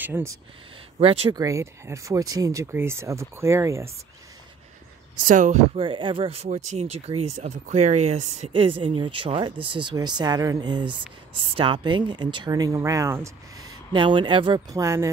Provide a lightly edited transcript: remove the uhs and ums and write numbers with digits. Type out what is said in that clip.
Retrograde at 14 degrees of Aquarius. So wherever 14 degrees of Aquarius is in your chart, this is where Saturn is stopping and turning around. Now, whenever planets